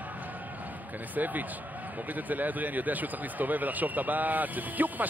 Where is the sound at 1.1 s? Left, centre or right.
Right.